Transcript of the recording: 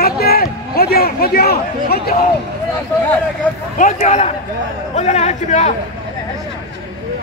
خد يا خد يا خد يا خد يا خد يا هاشم يا.